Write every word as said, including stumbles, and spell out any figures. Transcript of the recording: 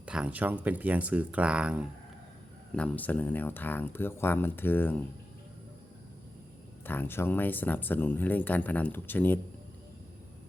ทางช่องเป็นเพียงสื่อกลาง นำเสนอแนวทางเพื่อความบันเทิง ทางช่องไม่สนับสนุนให้เล่นการพนันทุกชนิด